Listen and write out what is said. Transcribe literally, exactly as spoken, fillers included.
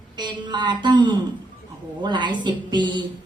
เป็นมาตั้งโอ้โหหลายสิบปี